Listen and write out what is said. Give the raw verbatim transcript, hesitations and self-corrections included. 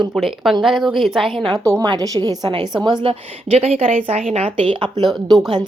पुढे पंगा जो घ्यायचा आहे ना तो माझ्याशी घ्यायचा नाही, समजलं? जे काही करायचं आहे ना ते आपलं दोघांचं.